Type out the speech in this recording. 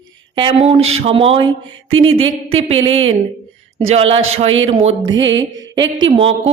এমন সময় তিনি দেখতে পেলেন জলাশয়ের মধ্যে একটি।